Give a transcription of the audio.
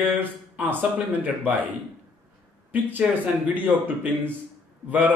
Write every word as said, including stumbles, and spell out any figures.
Are supplemented by pictures and video clippings wherever.